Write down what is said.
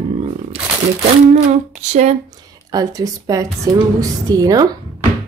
Le cannucce, altre spezie in bustina.